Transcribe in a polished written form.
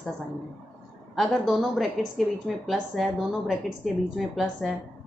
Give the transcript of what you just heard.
का साइन है। अगर दोनों ब्रैकेट्स के बीच में प्लस है, दोनों ब्रैकेट्स के बीच में प्लस है।